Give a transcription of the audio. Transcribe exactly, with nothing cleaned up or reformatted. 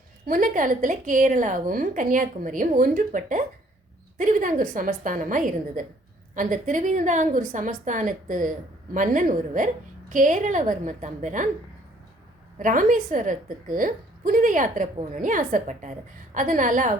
முன்ன காலத்தில் கேரளாவும் கன்னியாகுமரியும் ஒன்றுபட்ட திருவிதாங்கூர் சமஸ்தானமாக இருந்தது. அந்த திருவிதாங்கூர் சமஸ்தானத்து மன்னன் ஒருவர் கேரளவர்ம தம்பிரான் ராமேஸ்வரத்துக்கு புனித யாத்திரை போகணுன்னு ஆசைப்பட்டார். அதனால்.